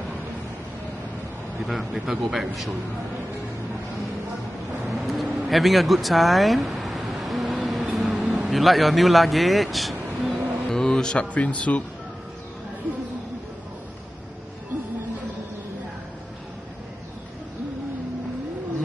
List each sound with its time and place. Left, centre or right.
1.7 s speech: centre
4.8 s vehicle: centre
8.5 s speech: centre
11.3 s speech: left